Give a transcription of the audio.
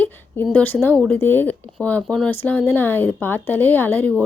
இந்த வருஷம் தான் விடுதே. போன வருஷம்லாம் வந்து நான் இது பார்த்தாலே அலறி.